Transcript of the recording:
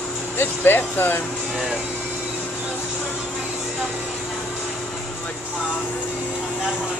It's bath time. Yeah. Like.